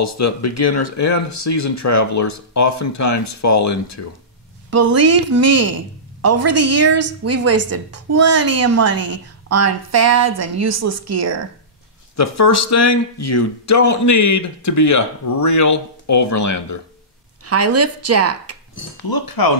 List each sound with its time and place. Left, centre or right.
0.0 s speech: left
4.6 s a woman's voice: right
12.2 s speech: left
17.5 s a woman's voice: right
19.0 s speech: left